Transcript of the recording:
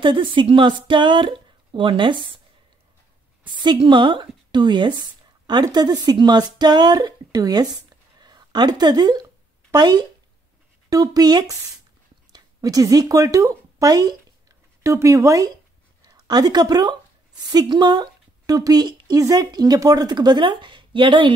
அடுத்தது sigma star 1s, sigma 2s, அடுத்தது sigma star 2s, அடுத்தது pi 2px which is equal to pi 2py, அதுக்கப்புறம் sigma 2pz. இங்கே போடுறதுக்கு பதிலாக இடம்.